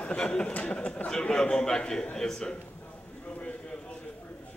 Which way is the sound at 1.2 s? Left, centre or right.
Left.